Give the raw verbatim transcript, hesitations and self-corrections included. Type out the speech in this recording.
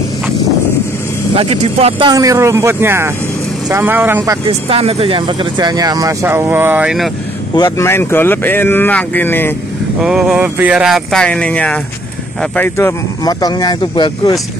Lagi dipotong nih rumputnya sama orang Pakistan itu yang bekerjanya. Masya Allah, ini buat main golf enak ini. Oh, biar rata ininya. Apa itu, motongnya itu bagus.